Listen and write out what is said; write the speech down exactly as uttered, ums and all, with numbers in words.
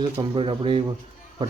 Complete આપણે.